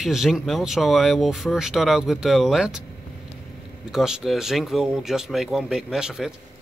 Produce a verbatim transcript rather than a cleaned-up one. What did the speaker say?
Zinc melt, so I will first start out with the lead, because the zinc will just make one big mess of it.